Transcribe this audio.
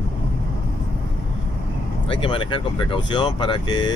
Hay que manejar con precaución para que